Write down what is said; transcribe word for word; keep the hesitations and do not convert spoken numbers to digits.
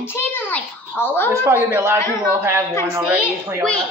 And like hollow. There's probably gonna be a lot of people who have one already. Wait,